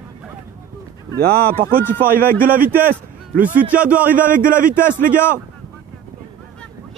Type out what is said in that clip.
Bien, par contre, il faut arriver avec de la vitesse. Le soutien doit arriver avec de la vitesse, les gars.